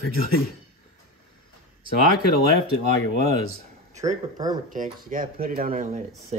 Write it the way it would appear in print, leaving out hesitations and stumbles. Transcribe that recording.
Perfectly. So I could have left it like it was. Trick with Permatex, you gotta put it on there and let it sit.